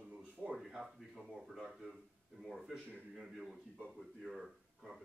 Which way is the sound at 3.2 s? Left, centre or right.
Centre.